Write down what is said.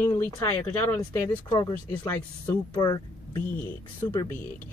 Tired, because y'all don't understand, this Kroger's is like super big, super big.